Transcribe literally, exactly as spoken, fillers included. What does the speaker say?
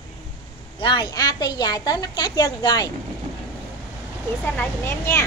Rồi a ti dài tới mắt cá chân rồi. Chị xem lại giùm em nha.